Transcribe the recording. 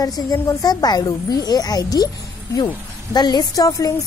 Search engine कौन सा है? Baidu, BAIDU। The list of links.